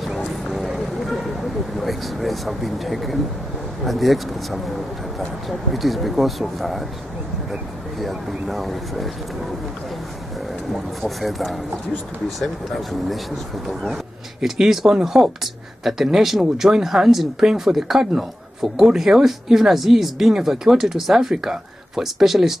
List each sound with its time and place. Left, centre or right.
0.0 s vehicle: centre
3.8 s speech: centre
8.0 s speech: centre
11.0 s speech: centre
14.4 s speech: centre